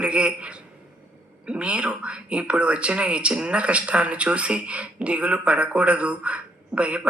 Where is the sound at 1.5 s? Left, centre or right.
Right.